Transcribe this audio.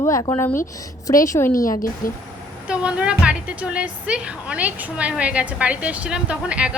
এখন আমি ফ্রেশ হয়ে নিই আগে। তো বন্ধুরা বাড়িতে চলে এসেছি, অনেক সময় হয়ে গেছে। বাড়িতে এসেছিলাম তখন।